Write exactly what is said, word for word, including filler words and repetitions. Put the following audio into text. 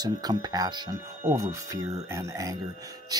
and compassion over fear and anger.